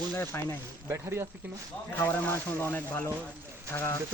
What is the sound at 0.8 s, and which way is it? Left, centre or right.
Speech, right.